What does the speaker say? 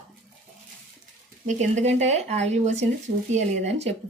మీకు ఎందుకంటే ఆయిల్ పోసింది చూపించలేదని చెప్పు.